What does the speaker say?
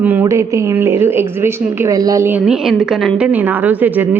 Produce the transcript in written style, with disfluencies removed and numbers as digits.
Mood అయితే ఏం లేదు ఎగ్జిబిషన్కి వెళ్ళాలి అని. ఎందుకనంటే నేను ఆ రోజే జర్నీ.